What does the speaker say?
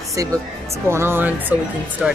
See what's going on so we can start.